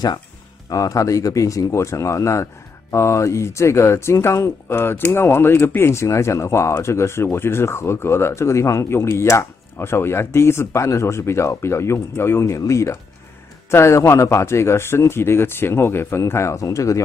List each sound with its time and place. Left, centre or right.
0.7 s speech: left